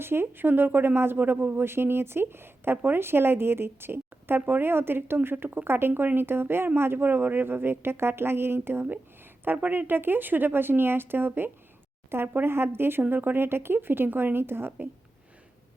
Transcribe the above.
সুন্দর করে মাঝ বরাবর বসিয়ে নিয়েছি। তারপরে সেলাই দিয়ে দিচ্ছি। তারপরে অতিরিক্ত অংশটুকু কাটিং করে নিতে হবে আর মাঝ বরাবর এভাবে একটা কাট লাগিয়ে নিতে হবে। তারপরে এটাকে সোজা পাশে নিয়ে আসতে হবে। তারপরে হাত দিয়ে সুন্দর করে এটাকে ফিটিং করে নিতে হবে।